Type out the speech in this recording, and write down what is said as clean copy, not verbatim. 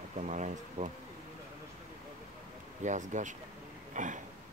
To maleństwo jazgarz.